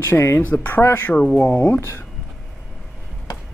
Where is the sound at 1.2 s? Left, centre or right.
Centre.